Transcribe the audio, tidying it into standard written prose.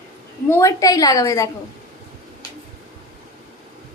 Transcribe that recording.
মৌয়েরটাই লাগাবে দেখো।